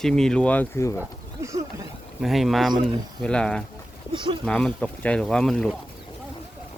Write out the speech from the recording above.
ที่มีรั้วคือแบบ ไม่ให้ม้ามันเวลา ม้ามันตกใจหรือว่ามันหลุด